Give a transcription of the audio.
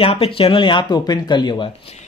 यहाँ पे चैनल यहाँ पे ओपन कर लिया हुआ है।